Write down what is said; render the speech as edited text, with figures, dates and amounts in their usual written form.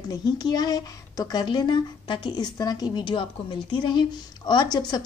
नहीं किया है तो कर लेना, ताकि इस तरह की वीडियो आपको मिलती रहे। और जब सब।